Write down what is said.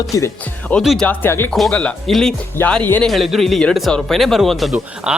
ಗೊತ್ತಿದೆ, ಅದು ಜಾಸ್ತಿ ಆಗ್ಲಿಕ್ಕೆ ಹೋಗಲ್ಲ. ಇಲ್ಲಿ ಯಾರು ಏನೇ ಹೇಳಿದ್ರು ಇಲ್ಲಿ 2000 ರೂಪಾಯಿನೇ ಬರುವಂಥದ್ದು.